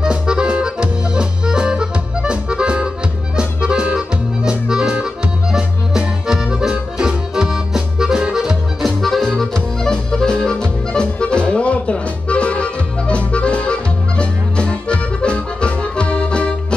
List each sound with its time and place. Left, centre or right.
0.0 s music: centre
9.0 s accordion: centre; by 16.5 s left